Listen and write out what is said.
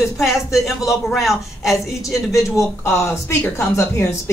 Just pass the envelope around as each individual speaker comes up here and speaks.